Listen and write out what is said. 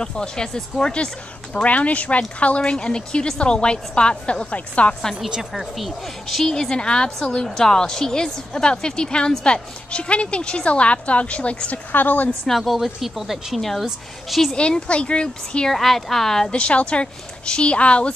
Beautiful. She has this gorgeous brownish red coloring and the cutest little white spots that look like socks on each of her feet. She is an absolute doll. She is about 50 pounds, but she kind of thinks she's a lap dog. She likes to cuddle and snuggle with people that she knows. She's in playgroups here at the shelter. She was